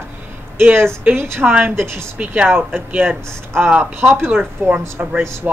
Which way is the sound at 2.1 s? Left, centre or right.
Centre.